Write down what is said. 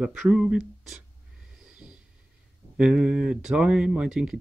Approve it. Time, I think.